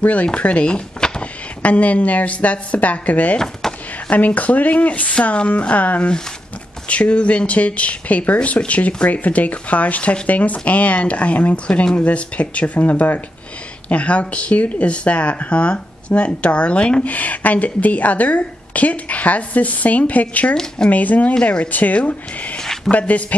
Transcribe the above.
Really pretty. And then that's the back of it. I'm including some True Vintage papers, which are great for decoupage type things, and I am including this picture from the book. Now, how cute is that, huh? Isn't that darling? And the other kit has this same picture. Amazingly, there were two, but this